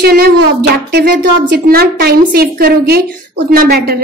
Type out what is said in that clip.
है वो ऑब्जेक्टिव है, तो आप जितना टाइम सेव करोगे उतना बेटर।